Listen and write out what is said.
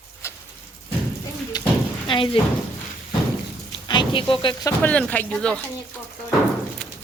અહીંથી કોક એક સફરજન ખાઈ ગયું જો.